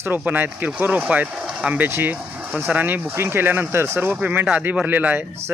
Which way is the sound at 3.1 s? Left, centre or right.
Right.